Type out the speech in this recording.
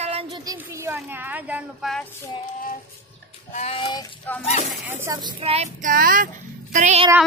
Lanjutin videonya, jangan lupa share, like, comment, and subscribe ke Tri.